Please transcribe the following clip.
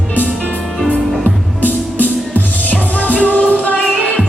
Я смотрю в твои.